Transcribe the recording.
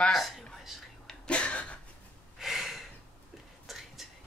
Maar Schreeuwen, schreeuwen. 3, 2.